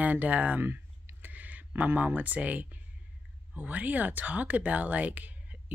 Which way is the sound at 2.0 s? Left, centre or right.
Right.